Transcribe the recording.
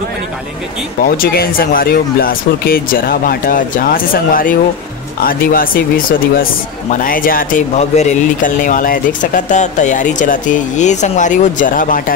निकालेंगे कि पहुंच चुके हैं संगवारी हो बिलासपुर के जरहाभाठा, जहां से संगवारी हो आदिवासी विश्व दिवस मनाए जाते, भव्य रैली निकलने वाला है। देख सकता तैयारी चलाती है ये संगवारी हो जरहाभाठा।